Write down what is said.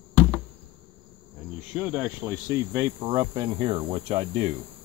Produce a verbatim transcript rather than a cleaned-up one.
And you should actually see vapor up in here, which I do.